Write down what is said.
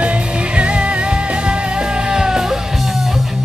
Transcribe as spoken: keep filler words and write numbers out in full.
(no speech)